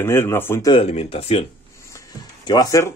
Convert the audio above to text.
Tener una fuente de alimentación que va a hacer